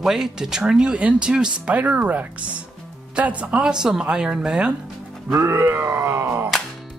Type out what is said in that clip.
Way to turn you into Spider-Rex. That's awesome, Iron Man.